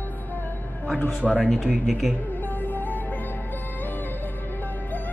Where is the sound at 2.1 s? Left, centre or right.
Left.